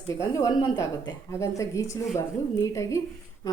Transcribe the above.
ಬೇಕಂದರೆ 1 ಮಂತ್ ಆಗುತ್ತೆ. ಹಾಗಂತ ಗೀಚಲೂಬಾರ್ದು, ನೀಟಾಗಿ.